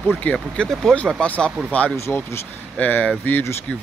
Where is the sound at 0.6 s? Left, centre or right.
Left.